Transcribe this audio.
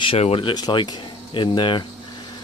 Show what it looks like in there.